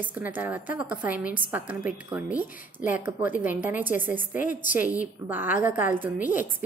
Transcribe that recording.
చేసుకున్న తర్వాత ఒక 5 మినిట్స్ పక్కన పెట్టుకోండి. లేకపోతే వెంటనే చేసేస్తే చెయ్యి బాగా కాలుతుంది.